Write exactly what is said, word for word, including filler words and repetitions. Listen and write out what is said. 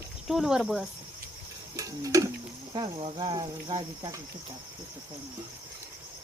स्टूलवर बस. हम्म, काय बुवा, गा गादी टाकली ते टाक, तिथं काय नाही.